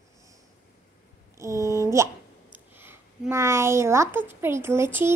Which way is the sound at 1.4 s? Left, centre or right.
Centre.